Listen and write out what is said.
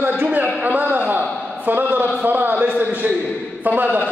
جمعت أمامها فنظرت فرأى ليس بشيء، فماذا؟